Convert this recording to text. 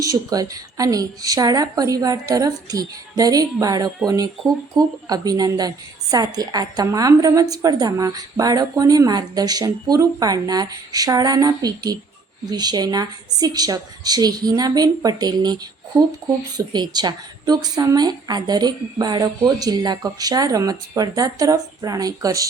શુકલ અને શાળા પરિવાર તરફથી દરેક બાળકોને ખૂબ ખૂબ અભિનંદન. સાથે આ તમામ રમત સ્પર્ધામાં બાળકોને માર્ગદર્શન પૂરું પાડનાર શાળાના પીટી વિષયના શિક્ષક શ્રી હિનાબેન પટેલને ખૂબ ખૂબ શુભેચ્છા. ટૂંક સમયે આ દરેક બાળકો જિલ્લા કક્ષા રમત સ્પર્ધા તરફ પ્રયાણ કરશે.